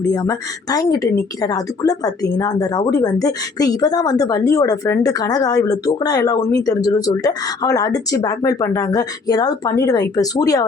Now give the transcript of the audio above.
முடியாமல் தயங்கிட்டு நிற்கிறாரு. அதுக்குள்ளே பார்த்தீங்கன்னா அந்த ரவுடி வந்து இவ தான் வந்து வள்ளியோட ஃப்ரெண்டு கனகா, இவளை தூக்குனா எல்லா உண்மையும் தெரிஞ்சிடும்னு சொல்லிட்டு அவளை அடித்து பிளாக்மெயில் பண்ணுறாங்க. ஏதாவது பண்ணிடுவேன், இப்போ சூர்யா.